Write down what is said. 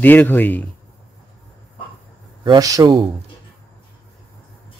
দীর্ঘ ই, হ্রস্ব উ।